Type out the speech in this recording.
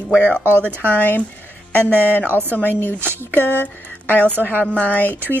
Wear it all the time. And then also my new Chica. I also have my tweezers.